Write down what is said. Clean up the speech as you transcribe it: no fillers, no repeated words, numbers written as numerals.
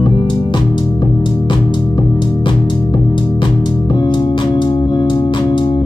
(no speech)